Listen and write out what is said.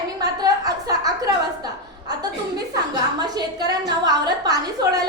Timing मात्र 11 वाजता. आता तुम्हीच सांगा, आम्हा शेतकऱ्यांना वावरात पाणी सोडायला.